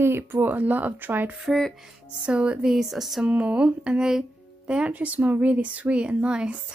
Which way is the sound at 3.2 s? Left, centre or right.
Right.